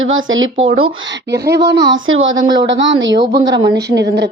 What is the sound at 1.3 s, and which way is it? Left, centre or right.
Speech, right.